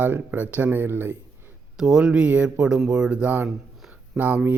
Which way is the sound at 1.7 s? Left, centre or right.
Centre.